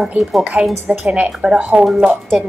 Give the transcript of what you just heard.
People came to the clinic, but a whole lot didn't.